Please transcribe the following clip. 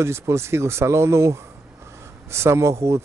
Z polskiego salonu. Samochód.